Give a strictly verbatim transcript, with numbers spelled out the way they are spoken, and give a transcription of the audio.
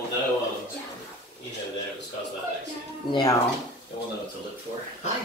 We'll know, um, you know, that it was caused by the vaccine. Yeah. And we'll know what to look for. Hi.